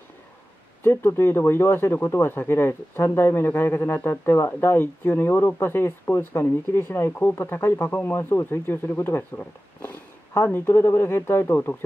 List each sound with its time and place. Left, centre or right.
0.8 s speech: left